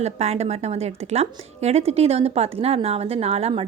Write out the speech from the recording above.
இல்லை பேண்ட்டு மட்டும் வந்து எடுத்துக்கலாம். எடுத்துகிட்டு இதை வந்து பார்த்திங்கன்னா நான் வந்து நாலாக.